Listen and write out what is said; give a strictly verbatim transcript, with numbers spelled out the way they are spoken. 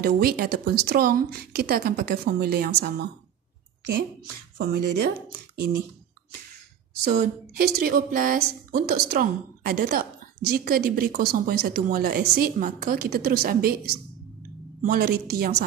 Weak ataupun strong, kita akan pakai formula yang sama. Okay, formula dia ini. So, H three O plus untuk strong, ada tak? Jika diberi kosong perpuluhan satu molar acid, maka kita terus ambil molarity yang sama.